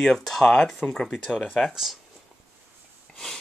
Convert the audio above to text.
Of Todd from GrumpyToadFX.